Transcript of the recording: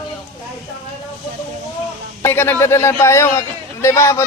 Hindi ka nagdadala ng payong, di ba?